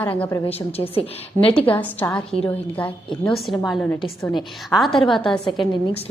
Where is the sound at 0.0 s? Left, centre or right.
Centre.